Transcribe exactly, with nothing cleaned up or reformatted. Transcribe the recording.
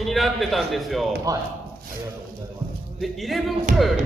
気になってたんですよ。はい。ありがとうございます。で、イレブンプロより。